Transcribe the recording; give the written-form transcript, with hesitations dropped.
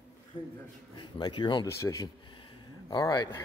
Make your own decision. All right.